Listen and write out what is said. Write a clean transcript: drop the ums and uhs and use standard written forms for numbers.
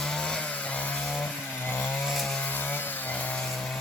(no speech)